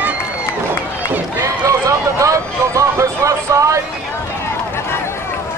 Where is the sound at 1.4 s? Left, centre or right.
Right.